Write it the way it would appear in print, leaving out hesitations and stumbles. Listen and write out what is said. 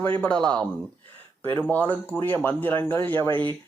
வழிபடலாம். பெருமாளுக்குரிய மந்திரங்கள் எவை?